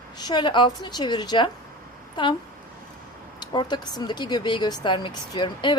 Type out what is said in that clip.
Şöyle altını çevireceğim. Tam orta kısımdaki göbeği göstermek istiyorum. Evet.